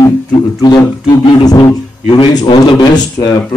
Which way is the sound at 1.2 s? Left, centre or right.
Left.